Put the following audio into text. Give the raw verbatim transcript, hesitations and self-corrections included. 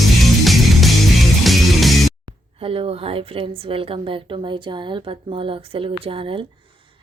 Hello, hi friends, welcome back to my channel Padma vlogs Telugu channel.